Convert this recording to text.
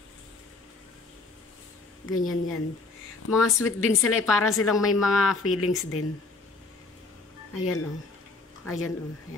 Ganyan yan. Mga sweet din sila eh, para silang may mga feelings din. Ayan oh. Ayan oh. Ayan.